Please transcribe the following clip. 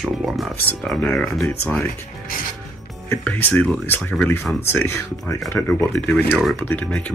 One that I know, and it's like, it basically looks, it's like a really fancy, like, I don't know what they do in Europe, but they do make them.